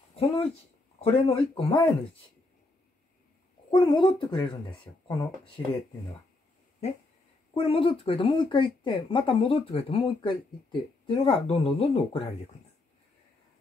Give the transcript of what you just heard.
この位置、これの1個前の位置。ここに戻ってくれるんですよ。この指令っていうのは。ね。これ戻ってくれて、もう一回行って、また戻ってくれて、もう一回行って、っていうのが、どんどんどんどん送られていくんです。